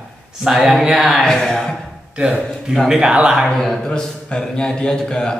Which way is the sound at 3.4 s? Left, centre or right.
Centre.